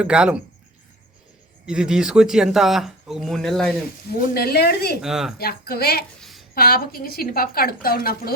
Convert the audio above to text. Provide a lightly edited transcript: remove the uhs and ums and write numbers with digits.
గాలం ఇది తీసుకొచ్చి ఎంత ఒక 3 నెలలు ఆయన. 3 నెలలు ఏడిది ఎక్కువే. పాపకి ఇంక చిన్న పాప కడుపుతా ఉన్నప్పుడు.